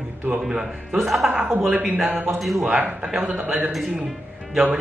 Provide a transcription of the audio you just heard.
Gitu aku bilang. Terus apakah aku boleh pindah ngekos di luar, tapi aku tetap belajar di sini? Jawabannya